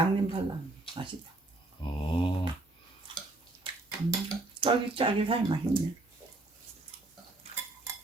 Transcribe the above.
양념 살라미 맛있다. 어. 쫄깃쫄깃하게 맛있네.